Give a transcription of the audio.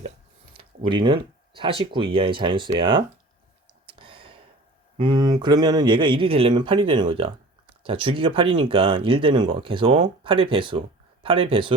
우리는 49 이하의 자연수야. 그러면은 얘가 1이 되려면 8이 되는 거죠. 자, 주기가 8이니까 1 되는 거 계속 8의 배수, 8의 배수.